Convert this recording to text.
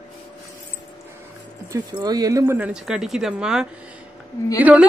அச்சோ, எலும்பு நினைச்சு கடிக்குதம்மா. இது ஒண்ணு.